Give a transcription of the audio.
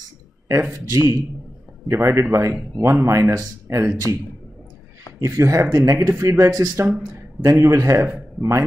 Fg divided by 1 minus Lg. If you have the negative feedback system, then you will have minus.